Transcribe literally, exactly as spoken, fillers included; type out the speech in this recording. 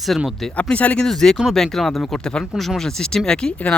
এর মধ্যে। আপনি চাইলে কিন্তু যে কোনো ব্যাংকের মাধ্যমে করতে পারেন, কোনো সমস্যা নেই, সিস্টেম একই। এখানে।